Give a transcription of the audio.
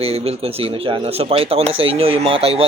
Reveal kung sino siya, no? So pakita ko na sa inyo yung mga Taiwan.